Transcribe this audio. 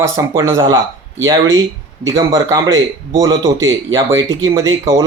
संपन्न झाला. यावेळी दिगंबर कांबळे बोलत होते. या बैठकीमध्ये कौल.